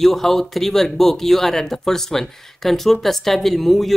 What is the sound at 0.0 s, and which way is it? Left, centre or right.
Speech, centre.